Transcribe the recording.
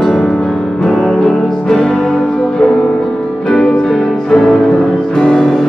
Lo stesso, Dios te salvación.